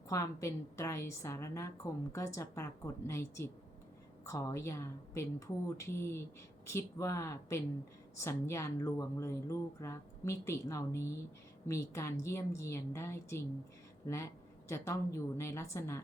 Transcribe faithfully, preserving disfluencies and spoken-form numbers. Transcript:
ความเป็นไตรสรณคมก็จะปรากฏในจิต ขออย่าเป็นผู้ที่คิดว่าเป็นสัญญาณลวงเลยลูกรัก มิติเหล่านี้มีการเยี่ยมเยียนได้จริง และจะต้องอยู่ในลักษณะ